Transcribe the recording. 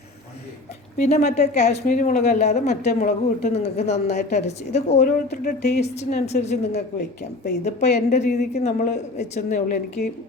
പിന്നെ മറ്റേ കാശ്മീരി മുളകല്ലാതെ മറ്റേ മുളകും ഇട്ട് നിങ്ങൾക്ക് നന്നായിട്ട് അരച്ച്, ഇതൊക്കെ ഓരോരുത്തരുടെ ടേസ്റ്റിനനുസരിച്ച് നിങ്ങൾക്ക് വയ്ക്കാം. അപ്പോൾ ഇതിപ്പോൾ എന്റെ രീതിക്ക് നമ്മൾ വെച്ചെന്നേ ഉള്ളൂ. എനിക്ക്.